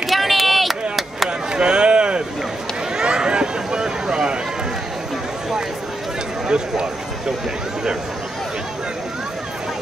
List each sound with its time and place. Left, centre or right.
0.0 s chop: centre
1.5 s a sound: right
6.4 s run: centre